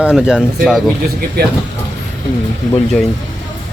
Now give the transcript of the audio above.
Ano dyan, bago. Kasi medyo sikip yan. Ball joint.